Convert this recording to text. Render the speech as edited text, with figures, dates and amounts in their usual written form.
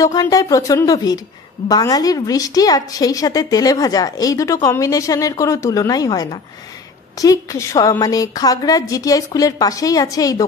দোকানটায় প্রচণ্ড ভিড়। বাঙালির বৃষ্টি আর সেই সাথে তেলে ভাজা, এই দুটো কম্বিনেশনের কোনো তুলনাই হয় না। ঠিক মানে খাগড়া জিটিআই স্কুলের পাশেই আছে এই।